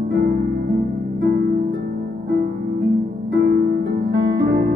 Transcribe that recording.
(no speech)